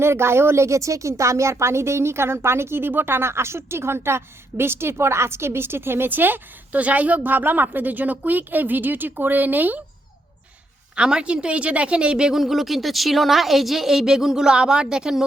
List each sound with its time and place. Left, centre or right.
0.0 s a woman's voice: right
10.9 s a woman's voice: centre
12.4 s speech: centre